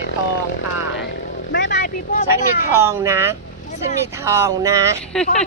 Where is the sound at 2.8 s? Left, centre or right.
Centre.